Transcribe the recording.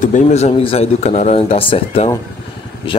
Muito bem, meus amigos aí do canal Arendá Sertão. Já